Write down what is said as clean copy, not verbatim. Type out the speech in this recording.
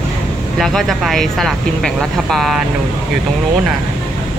แล้วก็จะไปสลากกินแบ่งรัฐบาลนู่นอยู่ตรงนู้นนะ